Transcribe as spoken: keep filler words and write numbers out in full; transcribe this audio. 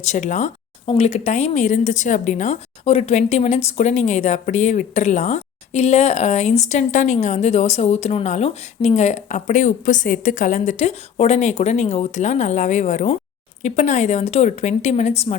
வச்சிடலாம். உங்களுக்கு டைம் இருந்துச்சு அப்படின்னா ஒரு டுவெண்ட்டி மினிட்ஸ் கூட நீங்கள் இதை அப்படியே விட்டுறலாம். இல்லை இன்ஸ்டண்ட்டாக நீங்கள் வந்து தோசை ஊற்றணுன்னாலும் நீங்கள் அப்படியே உப்பு சேர்த்து கலந்துட்டு உடனே கூட நீங்கள் ஊற்றலாம், நல்லாவே வரும். இப்போ நான் இதை வந்துட்டு ஒரு டுவெண்ட்டி மினிட்ஸ்.